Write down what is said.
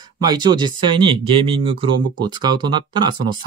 まあ一応実際にゲーミング Chromebook を使うとなったら、その